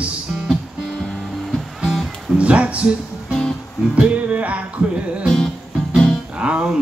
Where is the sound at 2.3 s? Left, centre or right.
Right.